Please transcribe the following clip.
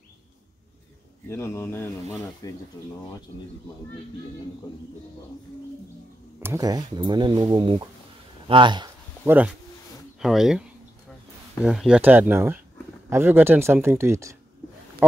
Yienno noneno mana penje to nowacho ni gik ma pi ema ni kod gibedo bao. Okay, ndio maana nugo muko. Ah, Gordon, how are you? Yeah, you're tired now, eh? Have you gotten something to eat?